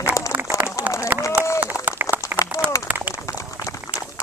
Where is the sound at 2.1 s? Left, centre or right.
Left.